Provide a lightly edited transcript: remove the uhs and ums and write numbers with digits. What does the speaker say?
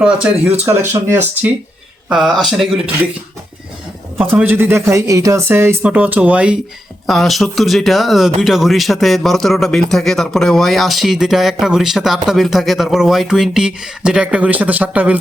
ওয়াচের huge collection নিয়ে আসছি। আসেন এগুলি একটু দেখি। প্রথমে যদি দেখাই, এইটা আছে smart watch Y70, যেটা দুইটা ঘড়ির সাথে 12-13টা বেল থাকে। তারপরে Y80, যেটা একটা ঘড়ির সাথে 8টা বেল থাকে। তারপরে Y20, যেটা একটা ঘড়ির সাথে 7টা বেল।